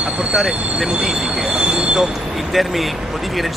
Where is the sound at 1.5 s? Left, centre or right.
Right.